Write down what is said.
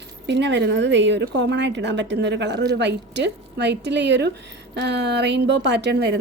പിന്നെ വരുന്നത് ഈ ഒരു കോമൺ ആയിട്ട് ഇടാൻ പറ്റുന്ന ഒരു കളർ, ഒരു വൈറ്റിൽ ഈ ഒരു റെയിൻബോ പാറ്റേൺ വരുന്ന.